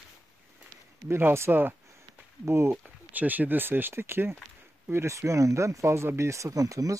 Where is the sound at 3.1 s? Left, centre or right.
Right.